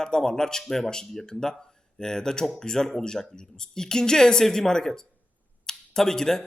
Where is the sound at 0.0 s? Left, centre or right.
Centre.